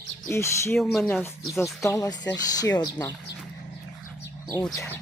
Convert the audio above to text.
І ще в мене зосталася ще одна. От.